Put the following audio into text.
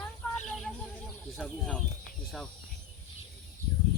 পিছাও পিছাও পিছাও।